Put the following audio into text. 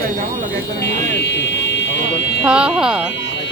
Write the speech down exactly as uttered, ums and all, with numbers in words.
হ্যাঁ হ্যাঁ।